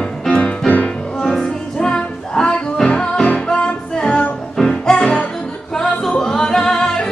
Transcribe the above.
Well, sometimes I go out by myself and I look across the water.